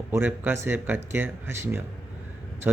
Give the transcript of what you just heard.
오렙과 세렙 같게 하시며.